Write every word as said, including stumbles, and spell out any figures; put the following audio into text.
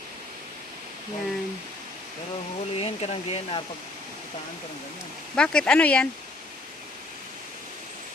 Yan. Pero huhulihin ka ng D N R pag kitaan ka ng ganyan. Bakit? Ano yan?